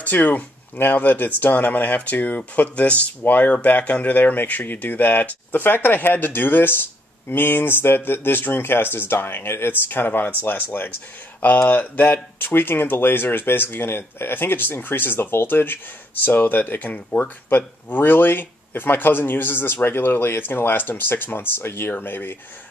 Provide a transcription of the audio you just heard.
Now that it's done, I'm going to have to put this wire back under there. Make sure you do that. The fact that I had to do this means that this Dreamcast is dying. It's kind of on its last legs. That tweaking of the laser is basically going to, I think it just increases the voltage so that it can work. But really, if my cousin uses this regularly, it's going to last him 6 months, a year maybe.